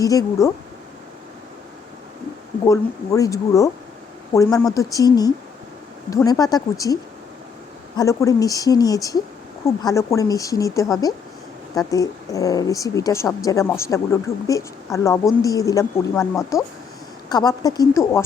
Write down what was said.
জিরে গুঁড়ো, গোলমরিচ গুঁড়ো, পরিমাণ মতো চিনি, ধনেপাতা কুচি ভালো করে মিশিয়ে নিয়েছি। খুব ভালো করে মিশিয়ে নিতে হবে, তাতে রেসিপিটা সব জায়গায় মশলাগুলো ঢুকবে। আর লবণ দিয়ে দিলাম পরিমাণ মতো। কাবাবটা কিন্তু।